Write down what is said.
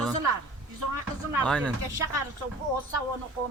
Kızılar. Biz ona kızılar Aynen. diyoruz. Eşek arısı olsa onu.